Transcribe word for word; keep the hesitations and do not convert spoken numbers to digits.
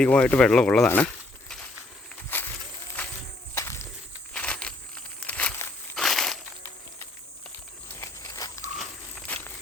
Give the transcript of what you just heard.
അധികമായിട്ട് വെള്ളമുള്ളതാണ്.